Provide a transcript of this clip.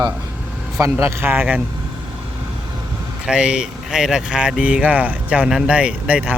ฟันราคากัน ใครให้ราคาดีก็เจ้านั้นได้ทำ